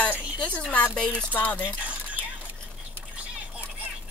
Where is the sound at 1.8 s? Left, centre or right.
Centre.